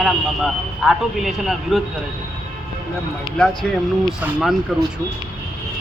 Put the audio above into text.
આટોપી લે છે અને વિરોધ કરે છે. એટલે મહિલા છે એમનું સન્માન કરું છું.